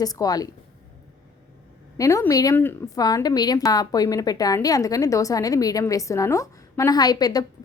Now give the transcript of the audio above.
చేసుకోవాలి. నేను మీడియం అంటే మీడియం పొయ్యి మీద పెట్టానండి, అందుకని దోశ అనేది మీడియం వేస్తున్నాను. మన హై పెద్ద.